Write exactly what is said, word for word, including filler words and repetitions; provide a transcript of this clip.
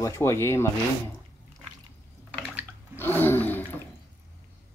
Chua ye mà le.